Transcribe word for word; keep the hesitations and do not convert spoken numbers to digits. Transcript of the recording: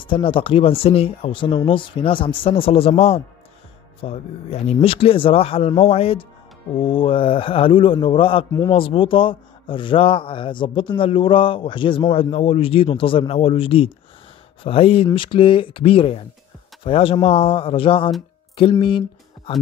تستنى تقريبا سنة أو سنة ونص، في ناس عم تستنى صار لها زمان. ف يعني المشكلة إذا راح على الموعد وقالوا له انه أوراقك مو مزبوطه، رجع زبط لنا الأوراق وحجز موعد من أول وجديد وانتظر من أول وجديد. فهي المشكلة كبيرة يعني. فيا جماعة رجاء كل مين.